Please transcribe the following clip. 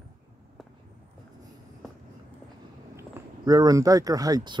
We are in Dyker Heights